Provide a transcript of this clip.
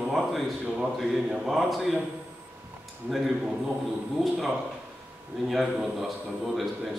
Latvijas, jo Latviju ieņem Vācija, negribot nokļūt gūstā, viņi aizdodās, kā toreiz teikt,